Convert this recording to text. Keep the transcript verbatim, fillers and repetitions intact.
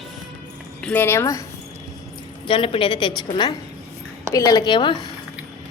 నేనేమో జొన్న పిండి అయితే తెచ్చుకున్నా, పిల్లలకేమో.